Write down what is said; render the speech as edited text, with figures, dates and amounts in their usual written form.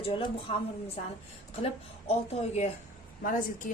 Joylar, bu xamirimizni qilib 6 oyga морозилка.